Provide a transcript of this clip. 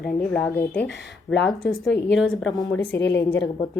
Vlog అయితే vlog చూస్తూ ఈరోజు బ్రహ్మముడి సీరియల్ ఏం జరగబోతుంది.